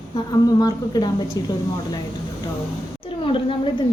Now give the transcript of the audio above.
അമ്മമാർക്കൊക്കെ ഇടാൻ പറ്റിയിട്ടുള്ള ഒരു മോഡലായിട്ടുണ്ട് കേട്ടോ. ഇതൊരു മോഡൽ നമ്മളിത്.